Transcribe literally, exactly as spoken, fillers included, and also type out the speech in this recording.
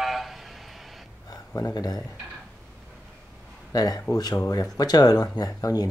Vẫn là cái đấy. Đây này, ui trời ơi, đẹp quá trời luôn nha, các bạn nhìn.